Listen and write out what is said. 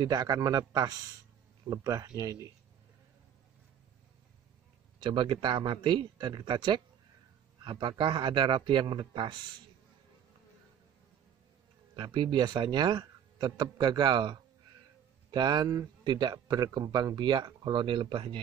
Tidak akan menetas lebahnya ini. Coba kita amati dan kita cek apakah ada ratu yang menetas. Tapi biasanya tetap gagal dan tidak berkembang biak koloni lebahnya.